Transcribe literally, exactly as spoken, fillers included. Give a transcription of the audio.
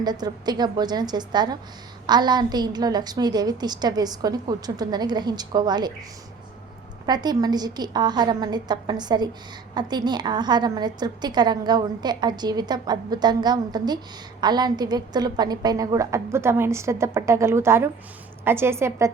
తృప్తిగా భోజనం చేస్తారో అలాంటి ఇంట్లో లక్ష్మీదేవి తిష్ట వేసుకొని కూర్చుంటుందని గ్రహించుకోవాలి. ప్రతి మనిషికి ఆహారం అనేది తప్పనిసరి. ఆ తినే ఆహారం అనేది తృప్తికరంగా ఉంటే ఆ జీవితం అద్భుతంగా ఉంటుంది. అలాంటి వ్యక్తులు పనిపైన కూడా అద్భుతమైన శ్రద్ధ పట్టగలుగుతారు. ఆ చేసే ప్రతి.